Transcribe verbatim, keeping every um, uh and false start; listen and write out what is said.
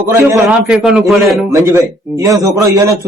શું ભણવા ઠેકાણું પડે એનું? મંજીભાઈ, એનો છોકરો એને.